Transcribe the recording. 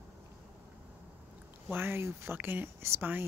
Why are you fucking spying?